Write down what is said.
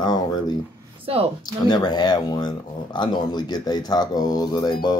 I don't really. So I never had one. I normally get they tacos or they bowls.